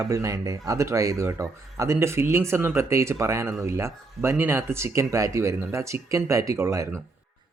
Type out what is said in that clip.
99 അത് ട്രൈ ചെയ്തു കേട്ടോ. അതിന്റെ ഫില്ലിങ്സ് ഒന്നും പ്രത്യേകിച്ച് പറയാനൊന്നുമില്ല. ബന്നിനകത്ത് ചിക്കൻ പാറ്റി വരുന്നുണ്ട്. ആ ചിക്കൻ പാറ്റി കൊള്ളായിരുന്നു.